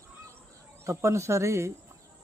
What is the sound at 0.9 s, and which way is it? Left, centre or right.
Speech, right.